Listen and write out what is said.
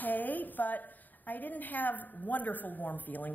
Okay, but I didn't have wonderful warm feelings.